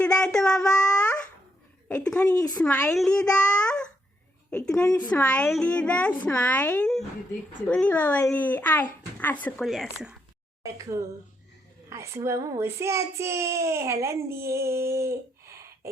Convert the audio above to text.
দাও তো বাবা, একটুখানি স্মাইল দিয়ে দাও, একটুখানি স্মাইল দিয়ে দাও, স্মাইল। বলি বাবালি, আয় আসো, কোলে আসো। দেখো আশুবাবু বসে আছে হেলান দিয়ে।